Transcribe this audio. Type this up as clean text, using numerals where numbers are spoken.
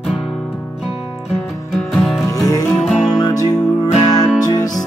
Yeah, you wanna do right, just